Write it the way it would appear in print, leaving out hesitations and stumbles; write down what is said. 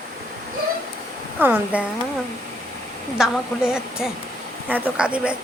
আমার দামা খুলে যাচ্ছে, এত কাঁদি।